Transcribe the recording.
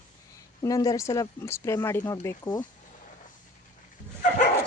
ಇನ್ನೊಂದೆರಡು ಸಲ ಸ್ಪ್ರೇ ಮಾಡಿ ನೋಡಬೇಕು.